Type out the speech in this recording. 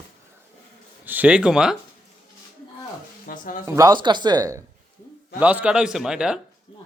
সেই কুমা ব্লাউজ কাটছে, ব্লাউজ কাটা হয়েছে মা এটা।